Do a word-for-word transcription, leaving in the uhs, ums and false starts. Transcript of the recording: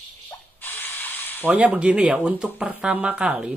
Pokoknya begini ya, untuk pertama kali.